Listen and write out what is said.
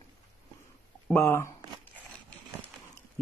Kpa.